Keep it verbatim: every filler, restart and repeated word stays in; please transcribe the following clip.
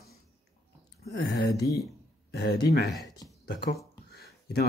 هادي هادي مع هادي، d'accord. إذا.